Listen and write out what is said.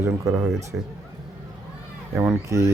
আয়োজন করা হয়েছে। এমনকি।